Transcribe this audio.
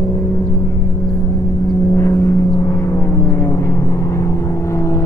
(no speech)